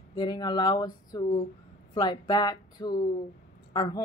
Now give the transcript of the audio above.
They didn't allow us to fly back to our home.